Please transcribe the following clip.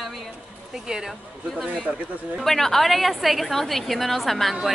Amiga, te quiero. ¿Usted también la tarjeta, señor? Bueno, ahora ya sé que estamos dirigiéndonos a Máncora.